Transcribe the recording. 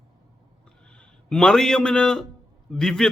മറിയമിന് ദിവ്യ